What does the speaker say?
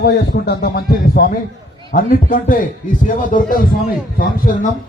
చేసుకుంటే అంత మంచిది స్వామి. అన్నిటికంటే ఈ సేవ దొరకదు స్వామి. స్వామి శరణం.